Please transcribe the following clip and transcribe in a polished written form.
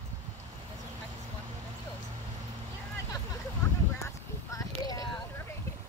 I guess we'll practice walking on our heels. Yeah, I guess we can walk on grass, be fine. Yeah. Right?